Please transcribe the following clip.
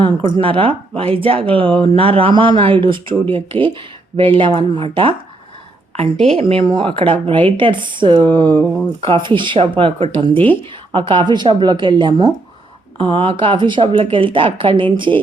అనుకుంటున్నారా? వైజాగ్లో ఉన్న రామానాయుడు స్టూడియోకి వెళ్ళామన్నమాట. అంటే మేము అక్కడ writers coffee shop ఒకటి ఉంది, ఆ కాఫీ షాప్లోకి వెళ్ళాము. ఆ కాఫీ షాప్లోకి వెళ్తే అక్కడి నుంచి